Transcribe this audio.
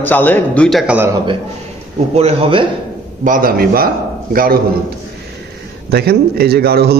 চালে দুইটা কালার হবে, উপরে হবে বাদামি বা গাঢ় হলুদ। দেখেন এই যে গাঢ় হলুদ।